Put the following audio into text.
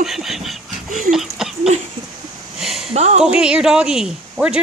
Go get your doggy. Where'd your